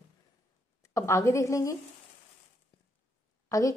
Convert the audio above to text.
अब आगे देख लेंगे। आगे।